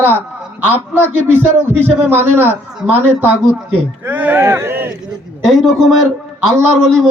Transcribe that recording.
আপনাকে বিচারক হিসেবে মানে না, মানে তাগুতকে। এই রকমের আল্লাহর ওলি।